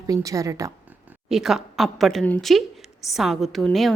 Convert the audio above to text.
అర్పించారట. ఇక అప్పటి నుంచి సాగుతూనే.